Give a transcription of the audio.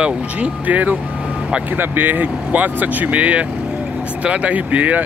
O dia inteiro aqui na BR-476, Estrada Ribeira.